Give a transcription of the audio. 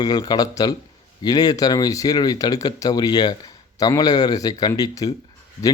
கடத்தல், இளைய தலைமுறை சீரழிவை தடுக்கத் தவறிய தமிழக அரசை கண்டித்து.